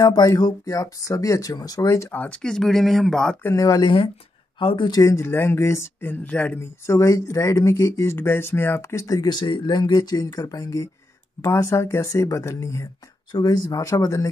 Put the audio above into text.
आप I hope कि आप सभी अच्छे होंगे। सो गाइस, आज की इस वीडियो में हम बात करने वाले हैं how to change language in Redmi। So guys, Redmi के इस डिवाइस में आप किस तरीके से लैंग्वेज चेंज कर पाएंगे, भाषा कैसे बदलनी है। सो गाइस, भाषा बदलने